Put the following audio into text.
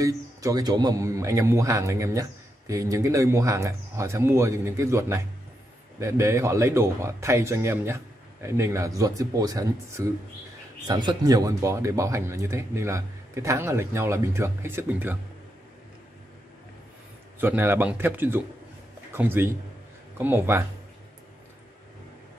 Cho cái chỗ mà anh em mua hàng anh em nhé. Thì những cái nơi mua hàng ấy, họ sẽ mua những cái ruột này để họ lấy đồ họ thay cho anh em nhé. Đấy, nên là ruột Zippo sẽ sản xuất nhiều hơn vó để bảo hành là như thế, nên là cái tháng là lệch nhau là bình thường, hết sức bình thường. Ruột này là bằng thép chuyên dụng, không dí, có màu vàng.